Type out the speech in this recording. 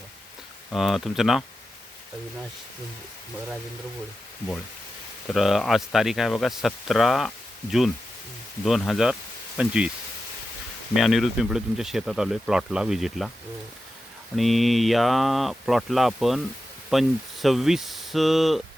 तुमचं नाव? अविनाश राजेंद्र भोळे. बोळे. तर आज तारीख आहे बघा 17 जून 2025. मी अनिरुद्ध पिंपळे तुमच्या शेतात आलो आहे प्लॉटला विजिटला. हो. आणि या प्लॉटला आपण 26.